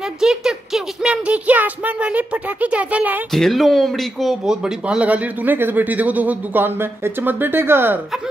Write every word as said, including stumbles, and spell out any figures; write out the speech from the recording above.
अब देख सकते हो। इसमें हम देखिए आसमान वाले पटाखे ज्यादा लाए। झेल लो लोमड़ी को, बहुत बड़ी दुकान लगा ली तूने, कैसे बैठी देखो देखो दुकान में, अच्छे मत बैठे कर। अब।